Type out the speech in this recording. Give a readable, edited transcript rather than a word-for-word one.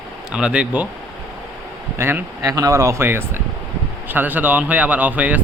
আমরা দেখব, দেখেন এখন আবার অফ হয়ে গেছে, সাথে সাথে অন হয়ে আবার অফ হয়ে গেছে।